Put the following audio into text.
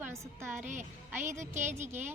ಬಳಸುತ್ತಾರೆ. 5 ಕೆಜಿಗೆ.